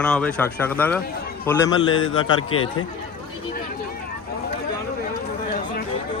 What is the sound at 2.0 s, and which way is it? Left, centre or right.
Speech, left.